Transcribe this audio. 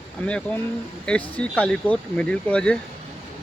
আমি এখন এসছি কালিকট মেডিকেল কলেজে।